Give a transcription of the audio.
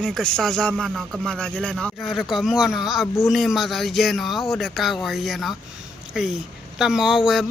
ကစးစါမးနီၤ ကမၤသးဒ်လဲၣ်နီၤ. ဒီးတကိးမုၢ်နီၤ အဘူးန့ၣ်မၤသးယဲနီၤ အိၣ်ဒီးကါဂီၤယဲနီၤ. တၢ်မၤဝဲဘ